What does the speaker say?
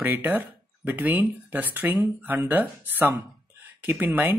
Operator between the string and the sum. Keep in mind,